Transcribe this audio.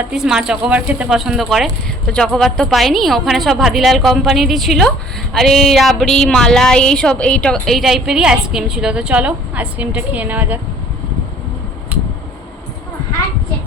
মা চকোবার খেতে পছন্দ করে, তো চকোবার তো পাইনি, ওখানে সব ভাদিলাল কোম্পানিরই ছিল। আর এই রাবড়ি, মালাই, এইসব এই টাইপেরই আইসক্রিম ছিল। তো চলো আইসক্রিমটা খেয়ে নেওয়া যাক।